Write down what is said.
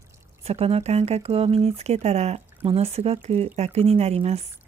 そこの感覚を身につけたらものすごく楽になります。